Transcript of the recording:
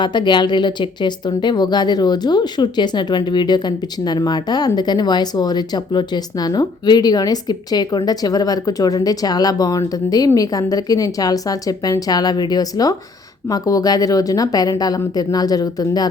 తర్వాత గ్యాలరీలో చెక్ చేస్తుంటే ఉగాది రోజు షూట్ చేసినటువంటి వీడియో కనిపించింది అనమాట. అందుకని వాయిస్ ఓవర్ ఇచ్చి అప్లోడ్ చేస్తున్నాను. వీడియోని స్కిప్ చేయకుండా చివరి వరకు చూడండి, చాలా బాగుంటుంది. మీకు అందరికీ నేను చాలాసార్లు చెప్పాను చాలా వీడియోస్లో, మాకు ఉగాది రోజున పేరంటాలమ్మ తిరునాళ్ళు జరుగుతుంది. ఆ